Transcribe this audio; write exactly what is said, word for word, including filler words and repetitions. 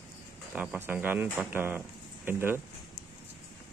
Kita pasangkan pada handle.